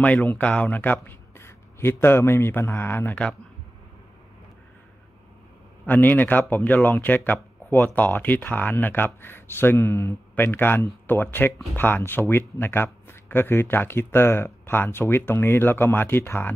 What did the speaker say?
ไม่ลงกาวนะครับ ฮีตเตอร์ไม่มีปัญหานะครับ อันนี้นะครับผมจะลองเช็คกับขั้วต่อที่ฐานนะครับ ซึ่งเป็นการตรวจเช็คผ่านสวิตช์นะครับ ก็คือจากฮีตเตอร์ผ่านสวิตช์ตรงนี้แล้วก็มาที่ฐาน